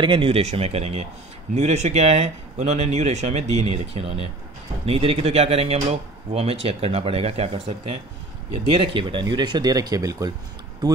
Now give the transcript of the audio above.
करेंगे, new ratio में करेंगे। न्यू रेशो क्या है, उन्होंने न्यू रेशो में दी नहीं रखी, उन्होंने नहीं दे रखी, तो क्या करेंगे हम लोग, वो हमें चेक करना पड़ेगा। क्या कर सकते हैं, ये दे रखी है बेटा, न्यू रेशो दे रखी है बिल्कुल। 2।